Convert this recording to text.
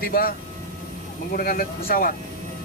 Tiba menggunakan pesawat.